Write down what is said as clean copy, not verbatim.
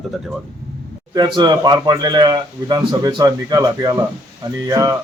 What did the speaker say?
शांतता ठेवावी. त्याच पार पडलेल्या विधानसभेचा निकाल हाती आला आणि या.